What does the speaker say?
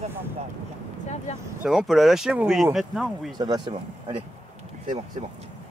Tiens, viens. C'est bon, on peut la lâcher, vous? Oui, maintenant, oui. Ça va, c'est bon. Allez, c'est bon, c'est bon.